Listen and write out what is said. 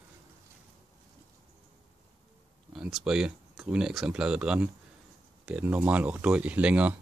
Ein, zwei grüne Exemplare dran, werden normal auch deutlich länger.